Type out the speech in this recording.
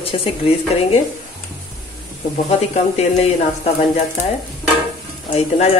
अच्छे से ग्रीस करेंगे तो बहुत ही कम तेल में ये नाश्ता बन जाता है और इतना।